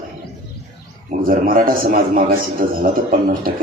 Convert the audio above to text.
मग जर मराठा समाज मागास सिद्ध झाला तर 50%.